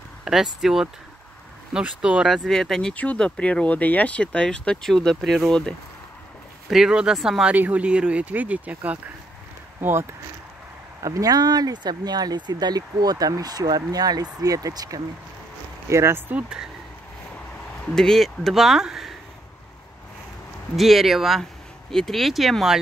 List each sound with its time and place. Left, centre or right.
0.2 s speech: centre
2.2 s speech: centre
2.9 s speech: centre
6.7 s speech: centre
7.5 s speech: centre
9.8 s speech: right
11.0 s speech: right
15.9 s speech: right
17.9 s speech: centre
20.7 s speech: centre